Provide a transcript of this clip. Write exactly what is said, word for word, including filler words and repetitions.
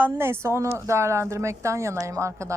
Neyse onu değerlendirmekten yanayım arkadaşlar.